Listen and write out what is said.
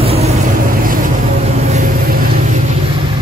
(no speech)